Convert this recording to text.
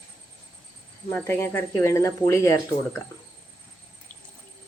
മത്തങ്ങക്കറിക്ക് വേണ്ടുന്ന പുളി ചേർത്ത് കൊടുക്കാം.